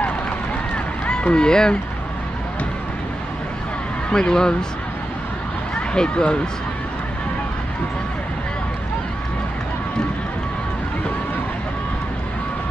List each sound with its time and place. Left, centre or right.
1.0 s speech: left
4.1 s speech: centre
5.8 s speech: left